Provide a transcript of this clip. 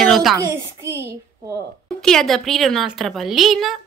Ero tanto. Che schifo. Pronti ad aprire un'altra pallina.